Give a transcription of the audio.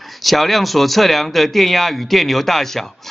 小量所测量的电压与电流大小。